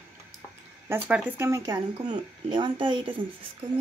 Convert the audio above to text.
Las partes que me quedaron como levantaditas, entonces con mi